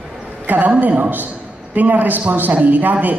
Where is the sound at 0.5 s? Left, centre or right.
Right.